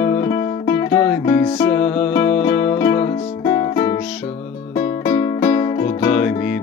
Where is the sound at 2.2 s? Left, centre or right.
Left.